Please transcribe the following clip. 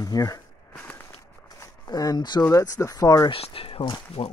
Here. And so that's the forest. Oh,